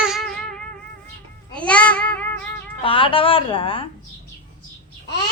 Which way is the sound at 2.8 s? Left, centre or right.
Centre.